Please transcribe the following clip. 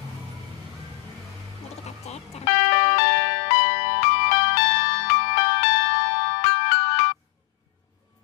Jadi kita cek cara mengeceknya.